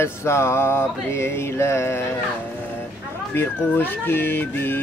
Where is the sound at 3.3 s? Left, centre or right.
Left.